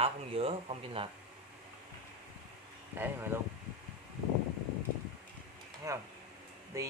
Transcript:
Ở khung giữa không chênh lệch, để mày luôn, thấy không? Đi.